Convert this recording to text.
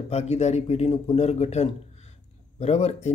ભાગીદારી પેઢીનું પુનર્ગઠન, બરાબર.